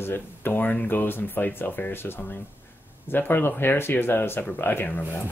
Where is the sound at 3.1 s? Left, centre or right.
Left.